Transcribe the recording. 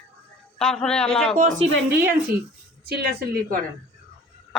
তারপরে আল্লাহ কচি ভেন্ডি আনছি, চিল্লা চিল্লি করেন।